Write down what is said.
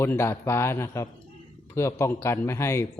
บนดาดฟ้านะครับ เพื่อป้องกันไม่ให้